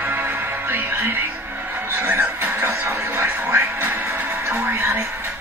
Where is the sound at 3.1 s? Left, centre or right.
Right.